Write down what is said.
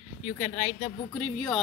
You can write the book review.